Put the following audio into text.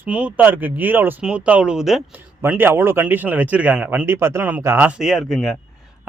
ஸ்மூத்தாக இருக்குது. கீர் அவ்வளோ ஸ்மூத்தாக உழுவுது. வண்டி அவ்வளோ கண்டிஷனில் வச்சுருக்காங்க. வண்டி பார்த்தா நமக்கு ஆசையாக இருக்குங்க.